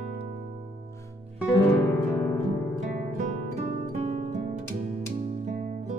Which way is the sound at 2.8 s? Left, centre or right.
Right.